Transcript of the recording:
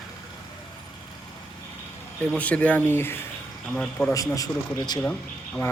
এই মসজিদে আমি আমার পড়াশোনা শুরু করেছিলাম। আমার।